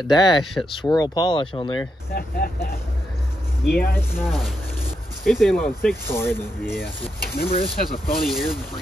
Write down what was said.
Dash, that swirl polish on there. Yeah, it's nice. It's inline 6 car, isn't it? Yeah. Remember, this has a funny air.